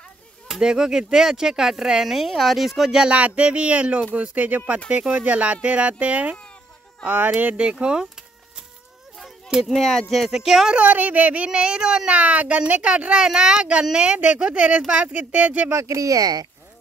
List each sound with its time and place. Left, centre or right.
0.5 s speech: centre
3.1 s speech: right
7.3 s speech: right
9.7 s speech: centre
10.8 s speech: right
11.4 s speech: centre
15.7 s speech: right